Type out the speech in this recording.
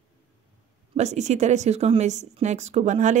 बस इसी तरह से उसको हमें स्नैक्स को बना लेना।